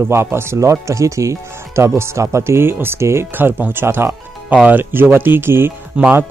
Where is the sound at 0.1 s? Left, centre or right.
Right.